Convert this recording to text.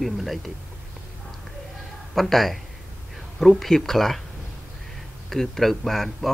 វាមិនអីទេប៉ុន្តែរូបភាពខ្លះគឺត្រូវបានបង។